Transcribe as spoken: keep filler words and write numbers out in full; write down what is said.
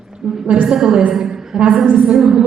Лариса Колесник разом зі своїм.